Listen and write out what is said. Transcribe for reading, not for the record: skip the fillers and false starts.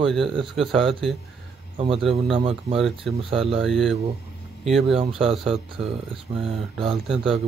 इसके साथ ही मतलब नमक, मिर्च, मसाला, ये वो, ये भी हम साथ साथ इसमें डालते हैं ताकि।